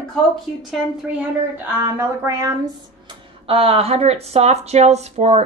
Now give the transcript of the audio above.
CoQ10 300 milligrams, 100 soft gels for